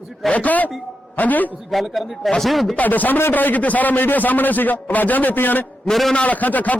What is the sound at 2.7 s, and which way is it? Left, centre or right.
A man's voice, left.